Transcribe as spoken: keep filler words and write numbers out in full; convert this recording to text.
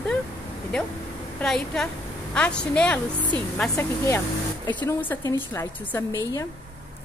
Entendeu? Pra ir pra... Ah, chinelo? Sim, mas sabe o que é? A gente não usa tênis light, usa meia.